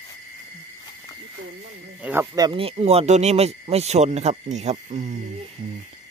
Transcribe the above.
นี่ครับ แบบนี้งัวตัวนี้ไม่ชนนะครับ นี่ครับ